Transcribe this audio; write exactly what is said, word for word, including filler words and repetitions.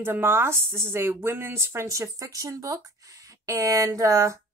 Maas. This is a women's friendship fiction book, and uh,